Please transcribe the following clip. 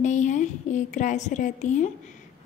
नहीं है, ये किराए से रहती हैं।